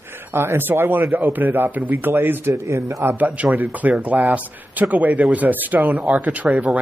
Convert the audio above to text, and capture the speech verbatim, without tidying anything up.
Uh, and so I wanted to open it up, and we glazed it in uh, butt-jointed clear glass, took away, there was a stone architrave around.